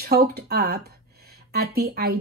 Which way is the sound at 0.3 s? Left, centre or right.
Right.